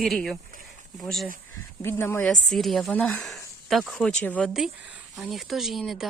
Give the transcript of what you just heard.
Сирію. Боже, бідна моя Сирія, вона так хоче води, а ніхто ж їй не дає.